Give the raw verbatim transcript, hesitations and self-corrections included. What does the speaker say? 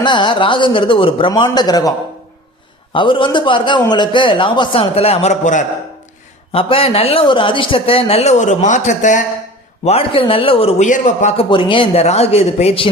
ஏன்னா ராகுங்கிறது ஒரு பிரம்மாண்ட கிரகம். அவர் வந்து பாருங்க உங்களுக்கு லாபஸ்தானத்தில் அமர போறார். அப்போ நல்ல ஒரு அதிர்ஷ்டத்தை, நல்ல ஒரு மாற்றத்தை, வாழ்க்கையில் நல்ல ஒரு உயர்வை பார்க்க போறீங்க இந்த ராகு இது பயிற்சி.